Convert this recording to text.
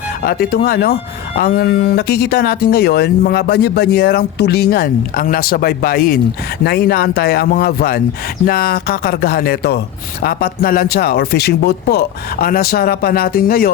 At ito nga, no, ang nakikita natin ngayon, mga banye-banyerang tulingan ang nasa baybayin na inaantay ang mga van na kakargahan nito. Apat na lantsa or fishing boat po ang nasa harapan natin ngayon.